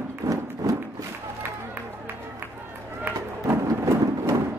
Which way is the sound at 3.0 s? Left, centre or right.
Right.